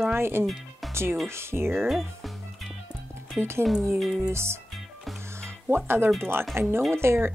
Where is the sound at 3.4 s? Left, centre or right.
Right.